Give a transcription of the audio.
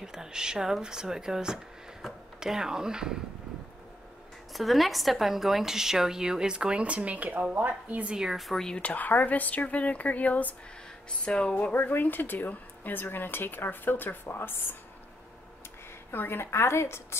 Give that a shove so it goes down. So the next step I'm going to show you is going to make it a lot easier for you to harvest your vinegar eels. So what we're going to do is we're going to take our filter floss and we're going to add it